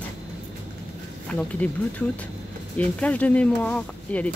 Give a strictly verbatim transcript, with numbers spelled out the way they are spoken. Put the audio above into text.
Donc il est Bluetooth. Il y a une plage de mémoire. Il y a les